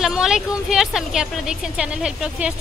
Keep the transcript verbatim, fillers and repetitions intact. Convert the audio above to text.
আসসালামু আলাইকুম ভিউয়ার্স, আমি কি আপনারা দেখছেন channel help viewers.